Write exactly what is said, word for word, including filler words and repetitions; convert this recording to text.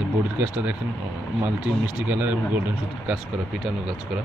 বডির কাজটা দেখেন, মাল্টি মিষ্টি কালার এবং গোল্ডেন সুতার কাজ করা, পিটানো কাজ করা।